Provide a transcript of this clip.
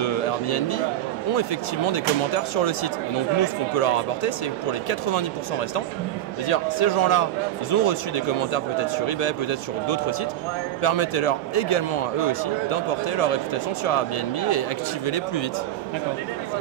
De Airbnb ont effectivement des commentaires sur le site. Et donc nous, ce qu'on peut leur apporter, c'est pour les 90% restants, de dire ces gens-là, ils ont reçu des commentaires peut-être sur eBay, peut-être sur d'autres sites, permettez-leur également à eux aussi d'importer leur réputation sur Airbnb et activez-les plus vite. D'accord.